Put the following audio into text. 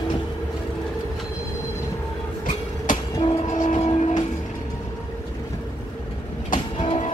(no speech)